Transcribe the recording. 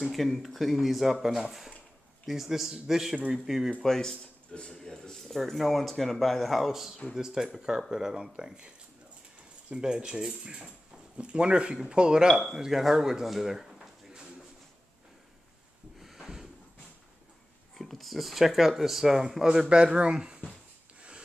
And can clean these up enough. This should be replaced. Or no one's going to buy the house with this type of carpet, I don't think. It's in bad shape. Wonder if you could pull it up. It's got hardwoods under there. Let's just check out this other bedroom.